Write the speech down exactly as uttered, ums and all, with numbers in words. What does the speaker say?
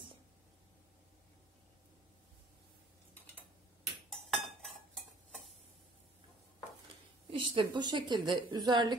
İşte bu şekilde üzerlik.